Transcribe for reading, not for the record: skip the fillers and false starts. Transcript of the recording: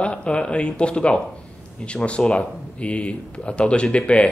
em Portugal. A gente lançou lá, e a tal da GDPR.